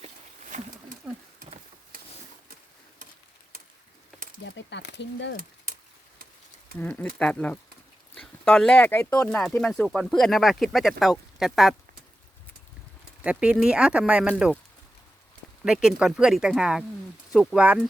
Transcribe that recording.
อย่าไปตัดทิ้งเด้อ อืมไม่ตัดหรอก ตอนแรกไอ้ต้นน่ะ ที่มันสุกก่อนเพื่อนนะว่าคิดว่าจะตกจะตัด แต่ปีนี้เอ้าทำไมมันดก ได้กินก่อนเพื่อนอีกต่างหาก อืม สุกหวาน